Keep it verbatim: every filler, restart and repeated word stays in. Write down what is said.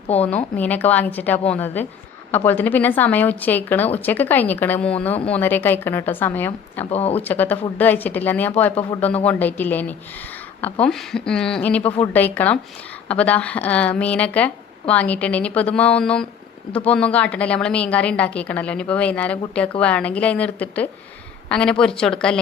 പോന്നു. മീനൊക്കെ വാങ്ങിച്ചിട്ടാണ് പോകുന്നത്. അപ്പോൾ തന്നെ പിന്നെ സമയം ഉച്ചയായിക്കണ്, ഉച്ചയൊക്കെ കഴിഞ്ഞിക്കണ്, മൂന്ന് മൂന്നരയൊക്കെ ആയിക്കണ് കേട്ടോ സമയം. അപ്പോൾ ഉച്ചക്കത്തെ ഫുഡ് കഴിച്ചിട്ടില്ല. അന്ന് ഞാൻ പോയപ്പോൾ ഫുഡൊന്നും കൊണ്ടുപോയിട്ടില്ല ഇനി. അപ്പം ഇനിയിപ്പോൾ ഫുഡ് കഴിക്കണം. അപ്പോൾ ദാ മീനൊക്കെ വാങ്ങിയിട്ടുണ്ട്. ഇനിയിപ്പോൾ ഇതുമ്മ ഒന്നും ഇതിപ്പോൾ ഒന്നും കാട്ടണില്ല, നമ്മൾ മീൻ കറി ഉണ്ടാക്കിയേക്കണല്ലോ. ഇനിയിപ്പോൾ വൈകുന്നേരം കുട്ടികൾക്ക് വേണമെങ്കിൽ അതിന് എടുത്തിട്ട് അങ്ങനെ പൊരിച്ചു കൊടുക്കുക.